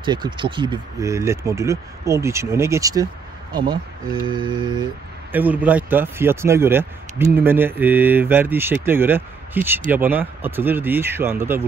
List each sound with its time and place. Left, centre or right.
0.0 s speech: centre
5.3 s speech: centre